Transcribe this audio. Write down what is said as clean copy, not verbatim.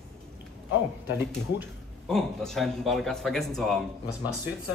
Oh, da liegt ein Hut. Oh, das scheint ein Badegast vergessen zu haben. Was machst du jetzt?